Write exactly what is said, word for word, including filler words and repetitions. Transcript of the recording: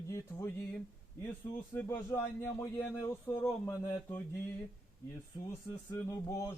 Твоїм. Ісусе, бажання моє, не осором мене тоді. Ісусе, Сину Божий.